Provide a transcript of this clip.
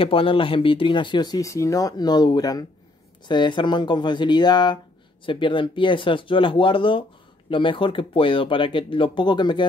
Que ponerlas en vitrina sí o sí, si no, no duran. Se desarman con facilidad, se pierden piezas. Yo las guardo lo mejor que puedo para que lo poco que me queda.